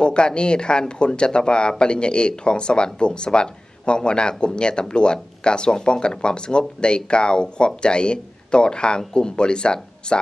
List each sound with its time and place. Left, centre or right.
0.0 s speech: left